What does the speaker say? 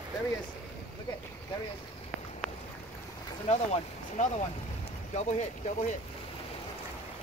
There he is. Look at, there he is. It's another one. It's another one. Double hit, double hit.